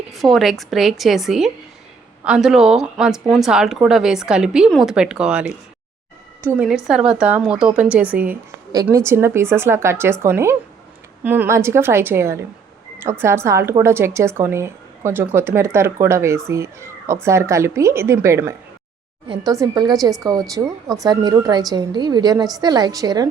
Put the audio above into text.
4 eggs break చేసి అందులో 1 spoon salt కూడా వేసి కలిపి మూత పెట్టుకోవాలి. 2 మినిట్స్ తర్వాత మూత ఓపెన్ చేసి ఎగ్ని చిన్న పీసెస్లా కట్ చేసుకొని మంచిగా ఫ్రై చేయాలి. ఒకసారి సాల్ట్ కూడా చెక్ చేసుకొని కొంచెం కొత్తిమీర తరుగు కూడా వేసి ఒకసారి కలిపి దింపేయడమే. ఎంతో సింపుల్గా చేసుకోవచ్చు. ఒకసారి మీరు ట్రై చేయండి. వీడియో నచ్చితే like, share and.